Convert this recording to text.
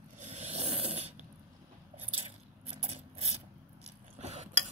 (no speech)